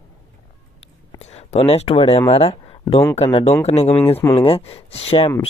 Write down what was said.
तो next word है हमारा ढोंग करना। ढोंग करने को हम इंग्लिश में बोलेंगे शैम।